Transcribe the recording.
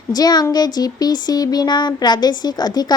જે અંગે જીપીસીબીના પ્રાદેશિક અધિકારી.